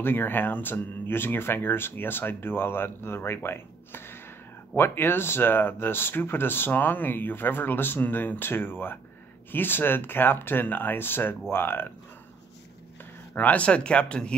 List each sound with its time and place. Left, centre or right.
0.0 s speech: left
13.3 s speech: left